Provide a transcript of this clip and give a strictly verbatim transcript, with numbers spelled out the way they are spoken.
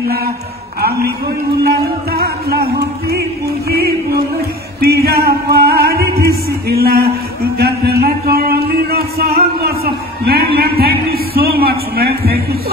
আমি গৈ ওলালো তাত লাহতি বহিবলৈ পীৰা পাৰি দিছিলা গাতে নাই তৰণি ৰচ গছ। Ma'am, ma'am, thank you so much, ma'am, thank you.